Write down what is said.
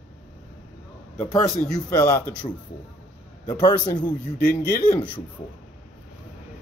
The person you fell out the truth for. The person who you didn't get in the truth for.